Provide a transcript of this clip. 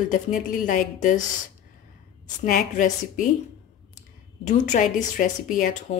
Definitely like this snack recipe. Do try this recipe at home.